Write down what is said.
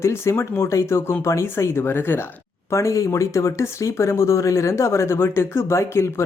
Cement மூட்டை தூக்கும் பணி செய்து வருகிறார். பணியை முடித்துவிட்டு ஸ்ரீபெரும்புதூரிலிருந்து அவரது வீட்டுக்கு பைக்கில்.